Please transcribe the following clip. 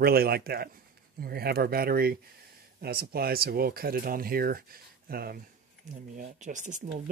Really like that. We have our battery supply, so we'll cut it on here. Let me adjust this a little bit.